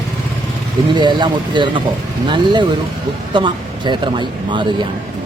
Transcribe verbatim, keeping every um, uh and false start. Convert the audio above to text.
എന്നിവയെല്ലാം ഒത്തുചേർന്നപ്പോൾ നല്ല ഒരു ഉത്തമ ക്ഷേത്രമായി മാറുകയാണ്.